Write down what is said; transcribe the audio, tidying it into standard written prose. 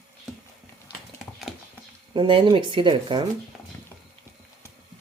നന്നായി ഒന്ന് മിക്സ് ചെയ്തെടുക്കാം.